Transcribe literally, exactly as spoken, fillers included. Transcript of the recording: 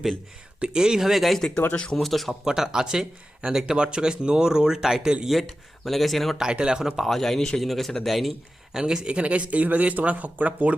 তো এইভাবে গাইস দেখতে পাচ্ছ সমস্ত সবকটার আছে। অ্যান্ড দেখতে পাচ্ছ guys, no role title yet, মানে গাইস এখানে কোনো টাইটেল এখনও পাওয়া যায়নি, সেই জন্য গাইস এটা দেয়নি। অ্যান্ড গাইস এখানে গাইস এইভাবে গাইস তোমরা সবকটা পড়বে।